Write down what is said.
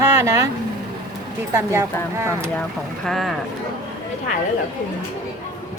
ผ้านะ ตีตามยาว ตามความยาวของผ้า ไม่ถ่ายแล้วเหรอคุณ?